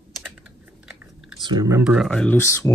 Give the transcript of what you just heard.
So remember, I lose